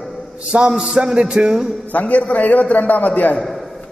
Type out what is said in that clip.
Psalm 72. സങ്കീർത്തനം 72-ാം അധ്യായം.